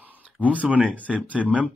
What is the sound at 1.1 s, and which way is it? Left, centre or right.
Speech, right.